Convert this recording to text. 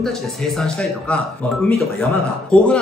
たちで生産したりとか、海とか山が豊富な